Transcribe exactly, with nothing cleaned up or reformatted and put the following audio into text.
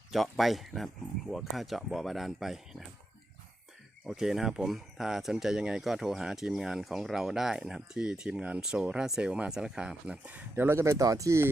เจาะไปนะครับบวกค่าเจาะบ่อบาดาลไปนะครับ โอเคนะครับผมถ้าสนใจยังไงก็โทรหาทีมงานของเราได้นะครับ ที่ทีมงานโซลาร์เซลล์มหาสารคามนะเดี๋ยวเราจะไปต่อที่